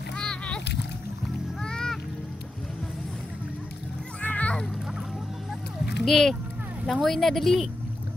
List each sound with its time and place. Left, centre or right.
0.2 s splash: centre
1.6 s music: centre
4.2 s music: left
6.0 s speech: centre